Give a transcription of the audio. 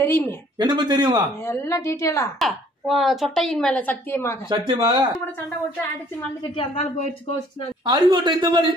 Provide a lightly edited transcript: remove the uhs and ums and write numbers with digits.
தெரியுமே. என்ன பத்தி தெரியுமா? எல்லாம் டீட்டெயிலா. சொட்டையின் மேல சத்தியமாக. சத்தியமாக கூட சண்டை போட்டு அடிச்சு மல்லு கட்டி அந்த போயிடுச்சு கோவிச்சு. அறிவோட்ட இந்த மாதிரி.